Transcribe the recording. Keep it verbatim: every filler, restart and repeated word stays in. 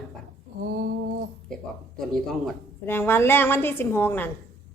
โอ้ เด็กออกตัวนี้ต้องหมด แสดงวันแรกวันที่สิบหกนั่น